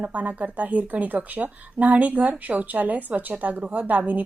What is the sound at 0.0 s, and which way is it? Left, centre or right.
Speech, right.